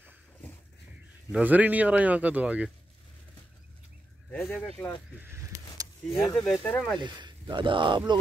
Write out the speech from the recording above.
नजर ही नहीं आ रहा यहाँ का तो आगे। है जगह क्लास की चीज़ों से बेहतर है मालिक। दादा आप लोग।